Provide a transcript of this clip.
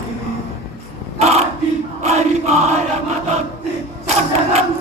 കാട്ടിൽ പരിവാരമതൊത്ത്.